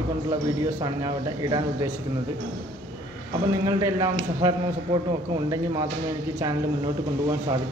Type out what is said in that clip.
കൊണ്ടുള്ള വീഡിയോസാണ് ഞാൻ ഇവിടെ ഇടാൻ ഉദ്ദേശിക്കുന്നത്. അപ്പോൾ നിങ്ങളുടെ എല്ലാം സഹകരണവും സപ്പോർട്ടും ഒക്കെ ഉണ്ടെങ്കിൽ മാത്രമേ എനിക്ക് ചാനൽ മുന്നോട്ട് കൊണ്ടുപോകാൻ സാധിക്കൂ.